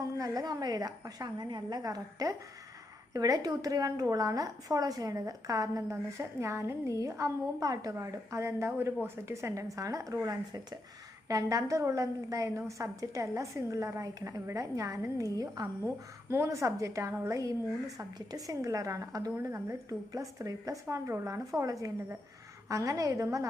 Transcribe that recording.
എന്നല്ല നമ്മൾ എഴുതാം. പക്ഷെ അങ്ങനെയല്ല കറക്റ്റ്. ഇവിടെ 2-3-1 റൂളാണ് ഫോളോ ചെയ്യേണ്ടത്. കാരണം എന്താണെന്ന് വെച്ചാൽ ഞാനും നീയും അമ്മുവും പാട്ട് പാടും. അതെന്താ? ഒരു പോസിറ്റീവ് സെൻറ്റൻസ് ആണ് റൂൾ അനുസരിച്ച്. രണ്ടാമത്തെ റൂൾ എന്തായിരുന്നു? സബ്ജക്റ്റ് അല്ല സിംഗുലർ ആയിരിക്കണം. ഇവിടെ ഞാനും നീയും അമ്മു മൂന്ന് സബ്ജക്റ്റാണുള്ളത്. ഈ മൂന്ന് സബ്ജക്റ്റ് സിംഗുലറാണ്. അതുകൊണ്ട് നമ്മൾ 2+3+1 റൂളാണ് ഫോളോ ചെയ്യേണ്ടത്. അങ്ങനെ എഴുതുമ്പോൾ.